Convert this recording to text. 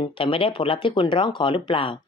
แต่ไม่ได้ผลลัพธ์ที่คุณร้องขอหรือเปล่า